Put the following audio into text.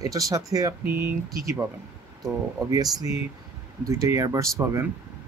এটার সাথে আপনি কি কি পাবেন? তো অবভিয়াসলি দুইটা ইয়ারবাডস পাবেন।